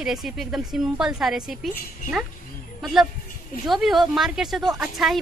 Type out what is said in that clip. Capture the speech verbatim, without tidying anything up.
Recipe, एकदम simple सा recipe ना, मतलब जो भी हो मार्केट से तो अच्छा ही।